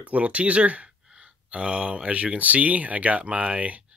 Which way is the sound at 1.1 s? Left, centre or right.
Right.